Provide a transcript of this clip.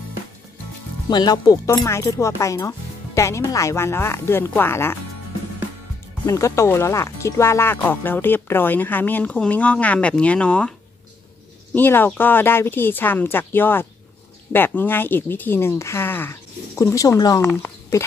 เหมือนเราปลูกต้นไม้ทั่วๆไปเนาะแต่อันนี้มันหลายวันแล้วอะเดือนกว่าละ มันก็โตแล้วล่ะคิดว่ารากออกแล้วเรียบร้อยนะคะไม่งั้นคงไม่งอกงามแบบนี้เนาะ นี่เราก็ได้วิธีชำจากยอด แบบง่ายๆอีกวิธีหนึ่งค่ะคุณผู้ชมลองไป